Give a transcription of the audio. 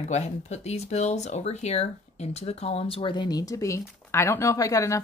Go ahead and put these bills over here into the columns where they need to be. I don't know if I got enough.